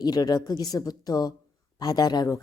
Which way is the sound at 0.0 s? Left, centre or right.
Left.